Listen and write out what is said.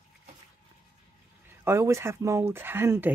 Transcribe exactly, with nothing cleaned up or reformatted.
I always have moulds handy.